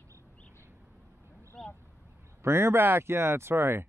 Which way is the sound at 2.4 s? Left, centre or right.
Right.